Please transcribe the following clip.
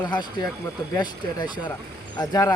হাঁসটি একমাত্র বেস্ট, এটাই সেরা। আর যারা।